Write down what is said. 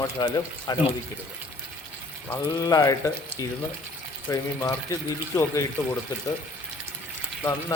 കാരണവശാലും അനുവദിക്കരുത്. നല്ലതായിട്ട് ഇരുന്ന് ഫ്രെയിമിൽ മറിച്ച് തിരിച്ചുമൊക്കെ ഇട്ട് കൊടുത്തിട്ട് നന്നായി.